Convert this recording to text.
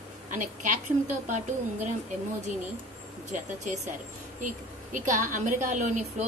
అనే క్యాప్షన్తో పాటు ఉంగరం ఎమోజీని జత చేశారు. ఇక అమెరికాలోని